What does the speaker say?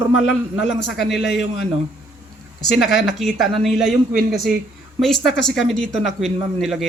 Normal na lang sa kanila yung ano. Kasi nakita na nila yung queen kasi may stock kasi kami dito na queen, ma'am, nilagay.